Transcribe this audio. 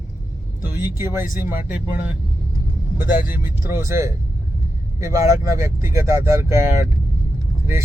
તો e KYC માટે પણ બધા જે મિત્રો છે એ બાળકના વ્યક્તિગત આધાર કાર્ડ,